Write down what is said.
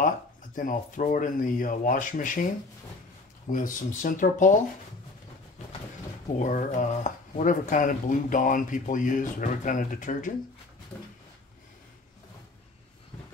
But then I'll throw it in the wash machine with some Synthrapol or whatever kind of Blue Dawn people use, whatever kind of detergent.